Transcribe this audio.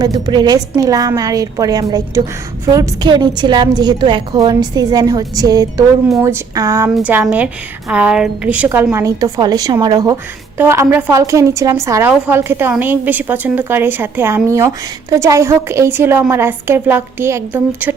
দুপুরে রেস্ট নিলাম, আর এরপরে আমরা একটু ফ্রুটস খেয়ে নিচ্ছিলাম, যেহেতু এখন সিজন হচ্ছে তরমুজ, আম, জামের, আর গ্রীষ্মকাল মানেই তো ফলের সমারোহ। তো আমরা ফল খেয়ে নিচ্ছিলাম। সারাও ফল খেতে অনেক বেশি পছন্দ করে, সাথে আমিও। তো যাই হোক, এই ছিল আমার আজকের ব্লগটি, একদম ছোট্ট।